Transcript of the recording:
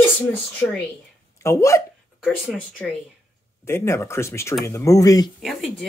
Christmas tree. A what? A Christmas tree. They didn't have a Christmas tree in the movie. Yeah, they did.